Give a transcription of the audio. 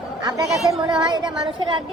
আপনার কাছে মনে হয় এটা মানুষের হাড্ডি?